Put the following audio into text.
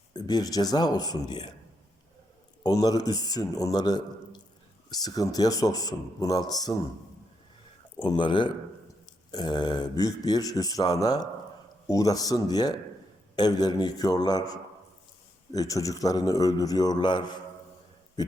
Bir ceza olsun diye. Onları üzsün, onları sıkıntıya soksun, bunaltsın, onları büyük bir hüsrana uğratsın diye evlerini yıkıyorlar, çocuklarını öldürüyorlar.